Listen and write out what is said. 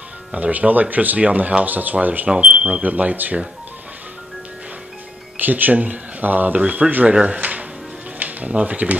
Now there's no electricity on the house, that's why there's no real good lights here. Kitchen, the refrigerator, I don't know if it could be